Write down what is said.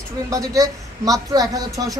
Student বাজেটে মাত্র 1600।